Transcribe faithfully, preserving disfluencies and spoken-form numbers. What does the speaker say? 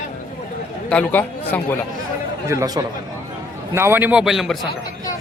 तालुका सांगोला, जिल्हा सोलापूर. नाव आणि mobile number सांगा.